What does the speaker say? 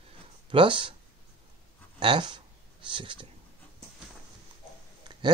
Plus F16.